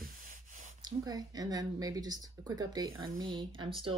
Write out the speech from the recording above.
Okay, and then maybe just a quick update on me. I'm still